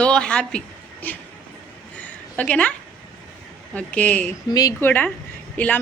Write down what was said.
So happy. ఓకేనా? Okay, మీకు కూడా ఇలా.